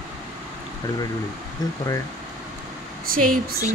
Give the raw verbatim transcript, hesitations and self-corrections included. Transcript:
അടിപൊളി അടിപൊളി. ഇത് കുറേ ഷേപ്സ്.